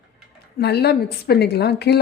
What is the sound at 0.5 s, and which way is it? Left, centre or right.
A woman's voice, left.